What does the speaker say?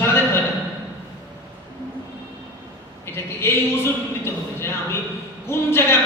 সারাদিন হয় না। এটাকে এই ওজন নিতে হবে যে আমি কোন জায়গায়।